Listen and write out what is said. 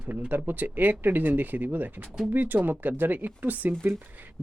ফেলবেন। তারপর হচ্ছে একটা ডিজাইন দেখিয়ে দিব, দেখেন খুবই চমৎকার। যারা একটু সিম্পল।